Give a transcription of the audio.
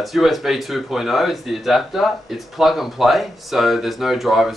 It's USB 2.0 is the adapter. It's plug and play, so there's no drivers